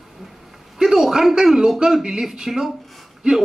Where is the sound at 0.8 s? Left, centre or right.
Centre.